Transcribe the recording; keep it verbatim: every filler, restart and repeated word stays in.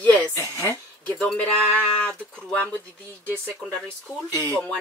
Yes. Ehe. Ngĩthomera thukuru wa Mũthithi Day Secondary School Ĩĩ. form.